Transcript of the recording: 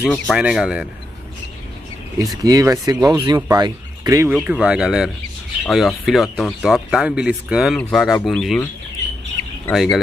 O pai, né, galera? Esse aqui vai ser igualzinho o pai. Creio eu que vai, galera. Aí, ó, filhotão top. Tá me beliscando, vagabundinho. Aí, galera.